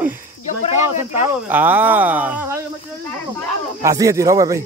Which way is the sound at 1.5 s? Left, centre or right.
Centre.